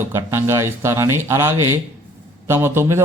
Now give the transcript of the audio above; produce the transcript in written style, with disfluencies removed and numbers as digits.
కట్నంగా ఇస్తానని, అలాగే తమ 9వ